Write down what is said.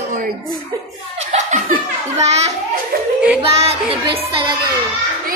Ords. Diba? Diba? The best talaga eh.